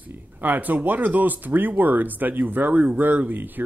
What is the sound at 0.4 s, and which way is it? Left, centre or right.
Speech, right.